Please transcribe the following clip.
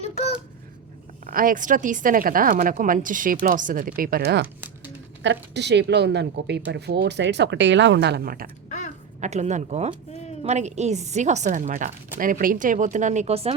ఆ ఎక్స్ట్రా తీస్తేనే కదా మనకు మంచి షేప్లో వస్తుంది అది పేపర్. కరెక్ట్ షేప్లో ఉందనుకో paper, four sides ఒకటేలా ఉండాలన్నమాట. అట్లా ఉందనుకో మనకి ఈజీగా వస్తుంది అనమాట. నేను ఇప్పుడు ఏం చేయబోతున్నాను నీకోసం?